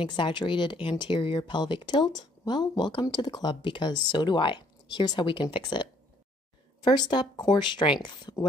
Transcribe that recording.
Exaggerated anterior pelvic tilt? Well, welcome to the club, because so do I. Here's how we can fix it. First up, core strength.